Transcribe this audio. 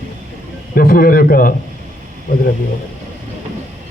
Referee గారి యొక్క.